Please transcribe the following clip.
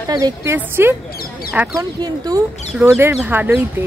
দেখতে এসছি। এখন কিন্তু রোদের ভালোই।